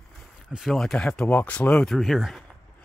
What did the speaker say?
I feel like I have to walk slow through here.